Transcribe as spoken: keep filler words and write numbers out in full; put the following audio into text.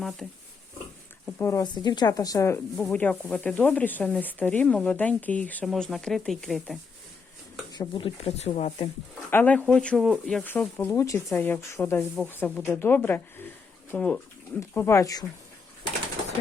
Мати опороси. Дівчата ще, Богу дякувати, добрі, ще не старі, молоденькі, їх ще можна крити і крити, що будуть працювати. Але хочу, якщо вийде, якщо дасть Бог все буде добре, то побачу.